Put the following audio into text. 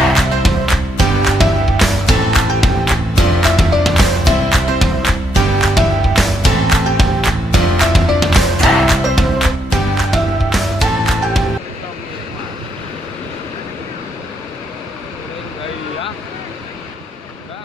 Iya.